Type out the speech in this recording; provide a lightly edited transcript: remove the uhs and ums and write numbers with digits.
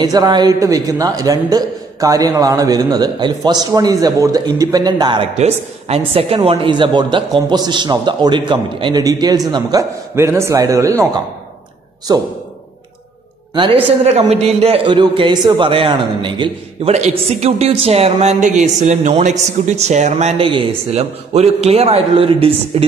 മേജറായിട്ട് വെക്കുന്ന രണ്ട് കാര്യങ്ങളാണ് വരുന്നത്. അതിൽ first one is about the independent directors and second one is about the composition of the audit committee. അതിന്റെ ഡീറ്റെയിൽസ് നമുക്ക് വരുന്ന സ്ലൈഡുകളിൽ നോക്കാം. സോ നരേഷ് ചന്ദ്ര കമ്മിറ്റീന്റെ ഒരു കേസ് പറയുകയാണെന്നുണ്ടെങ്കിൽ ഇവിടെ എക്സിക്യൂട്ടീവ് ചെയർമാന്റെ കേസിലും നോൺ എക്സിക്യൂട്ടീവ് ചെയർമാന്റെ കേസിലും ഒരു ക്ലിയർ ആയിട്ടുള്ള ഒരു